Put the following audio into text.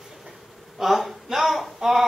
Now,